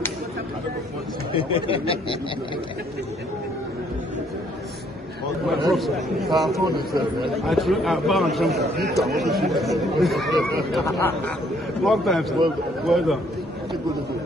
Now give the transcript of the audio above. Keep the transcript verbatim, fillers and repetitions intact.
My prof, sir. I, I bow and tremble. Long time, sir. Well done. Well done.